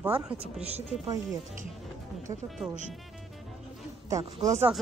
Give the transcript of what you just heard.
Бархате пришитые пайетки. Вот это тоже. Так, в глазах.